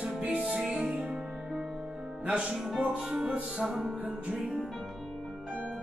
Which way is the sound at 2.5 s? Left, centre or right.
Centre.